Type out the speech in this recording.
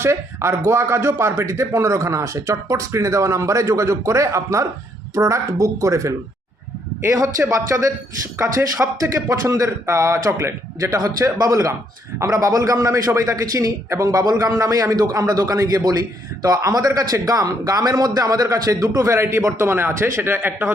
আসে, আর গোয়া কাজু পার পেটিতে 15খানা আসে। চটপট স্ক্রিনে দেওয়া নাম্বারে যোগাযোগ করে আপনার প্রোডাক্ট বুক করে ফেলুন। এ হচ্ছে বাচ্চাদের কাছে সবথেকে পছন্দের চকলেট, যেটা হচ্ছে বাবল গাম। আমরা বাবল গাম নামেই সবাই তাকে চিনি এবং বাবল গাম নামেই আমরা দোকানে গিয়ে বলি। তো আমাদের কাছে গামের মধ্যে আমাদের কাছে দুটো ভ্যারাইটি বর্তমানে আছে। সেটা একটা।